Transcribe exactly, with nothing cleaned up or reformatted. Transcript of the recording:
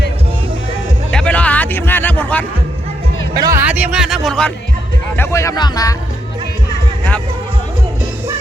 เดี๋ยวไปรอหาทีมงานทั้งหมดก่อน ไปรอหาทีมงานทั้งหมดก่อน เดี๋ยวคุยกับน้องนะ ครับ